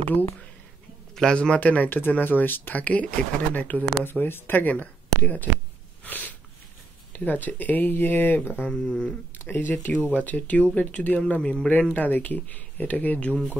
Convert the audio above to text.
শুধু প্লাজমাতে nitrogenous West থাকে, এখানে নাইট্রোজেনাস ওয়েস্ট থাকে না, ঠিক আছে? ঠিক আছে, এই যে টিউব আছে, টিউবের যদি আমরা মেমব্রেনটা দেখি, এটাকে জুম।